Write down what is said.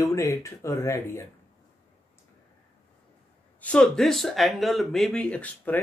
Unit radian. So this angle may be expressed.